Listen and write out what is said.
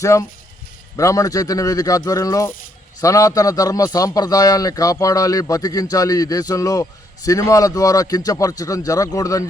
బ్రాహ్మణ చైతన్య వేదిక ఆధ్వర్యంలో సనాతన ధర్మ సాంప్రదాయాల్ని కాపాడాలి, బతికించాలి. ఈ దేశంలో సినిమాల ద్వారా కించపరచడం జరగకూడదని.